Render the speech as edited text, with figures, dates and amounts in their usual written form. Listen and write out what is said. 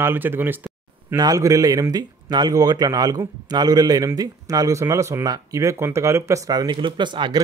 4 చేత గుణిస్తే 4 రెళ్ళ 8, 4 1 4, 4 రెళ్ళ 8, 4 0 0. ఇవే కుంతకాలు ప్లస్ రదనికలు ప్లస్ అగ్ర.